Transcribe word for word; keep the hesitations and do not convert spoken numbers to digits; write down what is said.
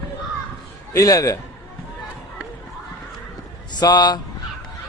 İleri. Sağ.